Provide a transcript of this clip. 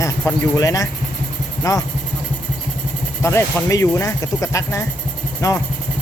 ผ่อนอยู่เลยนะ เนาะ ตอนแรกผ่อนไม่อยู่นะ กระตุกกระตักนะ เนาะ